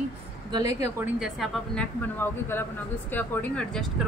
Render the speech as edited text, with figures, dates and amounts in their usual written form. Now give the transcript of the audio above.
गले के अकॉर्डिंग जैसे आप नेक बनवाओगे, गला बनाओगे, उसके अकॉर्डिंग एडजस्ट।